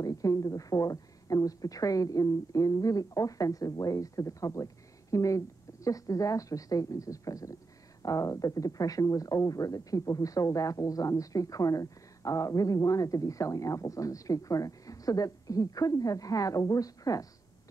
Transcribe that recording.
Came to the fore and was portrayed in really offensive ways to the public. He made just disastrous statements as president, that the Depression was over, that people who sold apples on the street corner really wanted to be selling apples on the street corner, so that he couldn't have had a worse press.